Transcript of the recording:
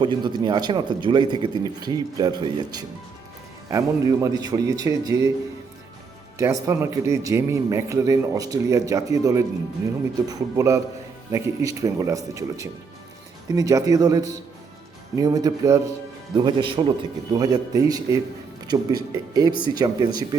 পর্যন্ত তিনি আছেন, অর্থাৎ জুলাই থেকে তিনি ফ্রি প্লেয়ার হয়ে যাচ্ছেন। এমন রিউমারই ছড়িয়েছে যে ট্রান্সফার মার্কেটে জেমি ম্যাকলারেন অস্ট্রেলিয়ার জাতীয় দলের নিয়মিত ফুটবলার নাকি ইস্টবেঙ্গলে আসতে চলেছেন। তিনি জাতীয় দলের নিয়মিত প্লেয়ার 2016 থেকে 2023 24 এএফসি চ্যাম্পিয়নশিপে।